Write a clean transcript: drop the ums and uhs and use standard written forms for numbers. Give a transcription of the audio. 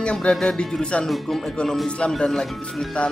Yang berada di jurusan Hukum Ekonomi Islam dan lagi kesulitan.